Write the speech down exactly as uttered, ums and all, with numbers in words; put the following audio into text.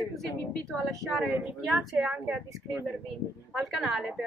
Così vi invito a lasciare mi piace e anche ad iscrivervi al canale per